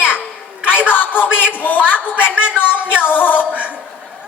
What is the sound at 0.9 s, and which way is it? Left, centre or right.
Speech, left.